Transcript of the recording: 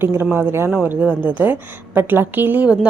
அப்படிங்கிற மாதிரியான ஒரு இது வந்தது. பட் லக்கீலி வந்து.